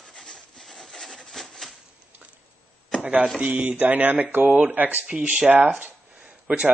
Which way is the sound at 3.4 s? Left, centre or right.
Right.